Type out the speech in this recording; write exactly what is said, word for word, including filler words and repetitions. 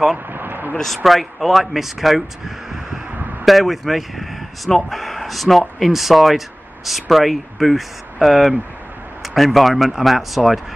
On. I'm going to spray a light mist coat. Bear with me, it's not it's not inside spray booth um, environment, I'm outside.